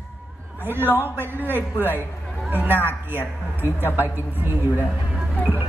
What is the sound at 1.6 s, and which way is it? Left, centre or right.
Speech, left.